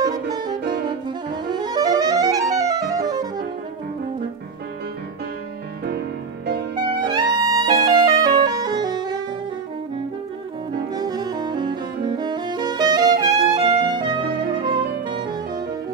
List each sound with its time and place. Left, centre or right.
0.0 s saxophone: centre
1.3 s music: centre
5.9 s music: right
7.1 s music: centre
11.0 s saxophone: centre